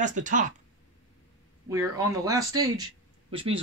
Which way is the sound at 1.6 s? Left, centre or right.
Centre.